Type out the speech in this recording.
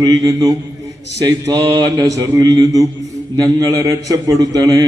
നിന്നും ശൈത്താന്റെ ശർറിൽ നിന്നും ഞങ്ങളെ രക്ഷപ്പെടുത്തണേ.